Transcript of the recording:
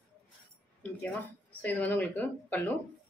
ஓகேவா? ஸோ இது வந்து உங்களுக்கு பல்லு.